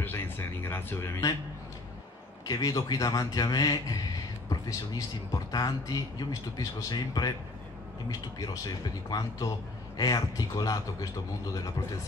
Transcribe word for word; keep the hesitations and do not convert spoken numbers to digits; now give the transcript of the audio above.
Presenza e ringrazio ovviamente che vedo qui davanti a me professionisti importanti. Io mi stupisco sempre e mi stupirò sempre di quanto è articolato questo mondo della protezione.